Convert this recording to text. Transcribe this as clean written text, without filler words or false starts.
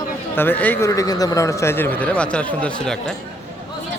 তবে এই গরুটি কিন্তু মোটামুটি সাইজের ভিতরে, বাচ্চারা সুন্দর ছিল একটা।